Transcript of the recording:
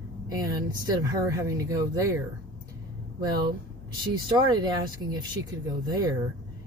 And instead of her having to go there. Well, she started asking if she could go there.